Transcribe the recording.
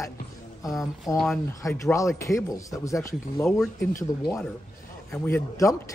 On hydraulic cables that was actually lowered into the water, and we had dump.